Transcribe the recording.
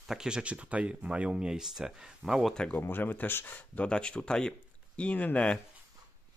Takie rzeczy tutaj mają miejsce. Mało tego, możemy też dodać tutaj inne.